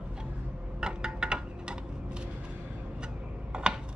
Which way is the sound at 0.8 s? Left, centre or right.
Right.